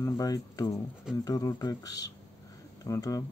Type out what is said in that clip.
By 2 into root x। तो मतलब।